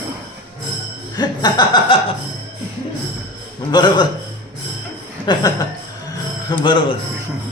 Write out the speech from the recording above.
बरोबर बरोबर.